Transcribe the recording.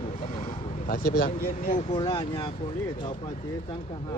ถ่ายคลิปไปยัง โคโคลายาโคลีเถาภาษีสังคหา